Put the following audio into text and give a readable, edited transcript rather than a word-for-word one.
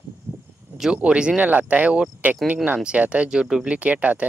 जो ओरिजिनल आता है वो टेक्निक नाम से आता है, जो डुप्लीकेट आता है।